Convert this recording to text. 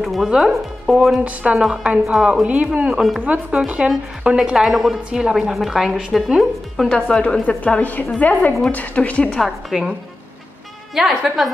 Dose und dann noch ein paar Oliven und Gewürzgürkchen und eine kleine rote Zwiebel habe ich noch mit reingeschnitten. Und das sollte uns jetzt, glaube ich, sehr, sehr gut durch den Tag bringen. Ja, ich würde mal